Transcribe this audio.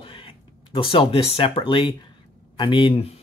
They'll sell this separately. I mean,